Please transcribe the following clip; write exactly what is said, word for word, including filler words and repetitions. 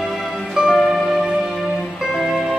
(no speech)